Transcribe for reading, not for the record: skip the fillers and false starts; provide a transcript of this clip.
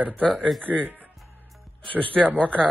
È che se stiamo a casa.